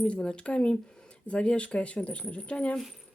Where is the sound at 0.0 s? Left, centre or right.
Left.